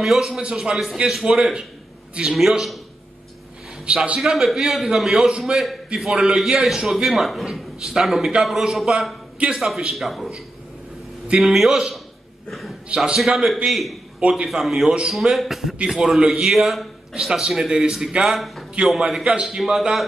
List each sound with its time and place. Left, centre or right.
0.0 s a man's voice: centre
3.9 s a man's voice: right
4.2 s a man's voice: centre
11.4 s a man's voice: centre
12.4 s a sound: centre
12.8 s a man's voice: centre
14.3 s a man's voice: centre
14.9 s a man's voice: centre
15.1 s a man's voice: centre